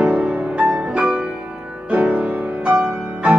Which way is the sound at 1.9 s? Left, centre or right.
Right.